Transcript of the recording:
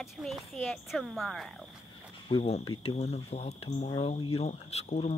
Watch me see it tomorrow. We won't be doing a vlog tomorrow. You don't have school tomorrow.